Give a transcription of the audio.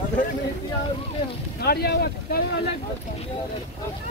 गाड़ी आवत, चलो अलग।